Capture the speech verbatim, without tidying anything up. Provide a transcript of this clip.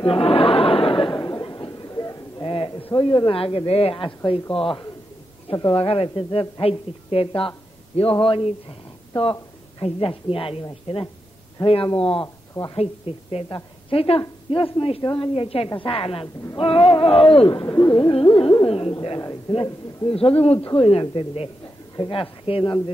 えー、そういうようなわけで、あそこにこう人と別れてずっと入ってきてと、両方にずっと貸し出しがありましてね、それがもうそこ入ってきてと、ちょいと様子の人がりやちょいとさなんて、おーおーうんうんうんなんて言ってね、酒持ってこいなんてんで、それから酒飲んで。